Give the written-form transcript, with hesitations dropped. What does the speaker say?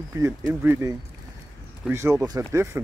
Be an inbreeding result of that difference.